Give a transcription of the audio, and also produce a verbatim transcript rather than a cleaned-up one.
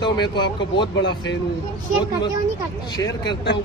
मैं तो आपका बहुत बड़ा फैन हूँ। शेयर करते हो नहीं करते? शेयर करता हूँ।